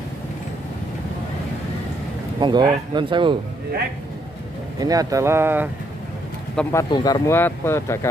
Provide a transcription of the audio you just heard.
Monggo, nun sewu. Ini adalah tempat bongkar muat pedagang.